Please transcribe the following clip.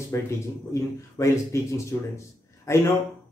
By teaching while teaching students. I know.